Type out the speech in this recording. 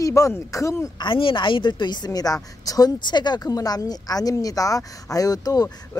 2번 금 아닌 아이들도 있습니다. 전체가 금은 아닙니다. 아유, 또.